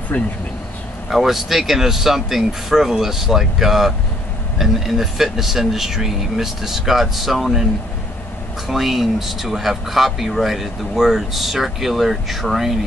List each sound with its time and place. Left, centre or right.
0.1 s speech: left
1.1 s speech: centre
8.6 s speech: centre